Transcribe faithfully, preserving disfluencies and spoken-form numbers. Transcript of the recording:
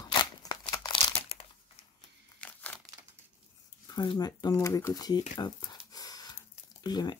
Enfin, je mets dans le mauvais côté, hop, je le mets.